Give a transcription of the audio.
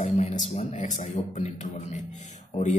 minus 1 xi open interval में, और ये।